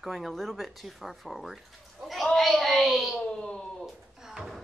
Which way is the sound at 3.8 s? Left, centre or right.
Centre.